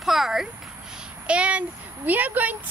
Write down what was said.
Park, and we are going